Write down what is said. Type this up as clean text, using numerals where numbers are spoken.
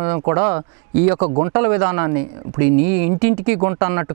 కూడా ఈ యొక్క గుంటల విధానాన్ని ఇప్పుడు నీ ఇంటింటికి గుంట అన్నట్టు.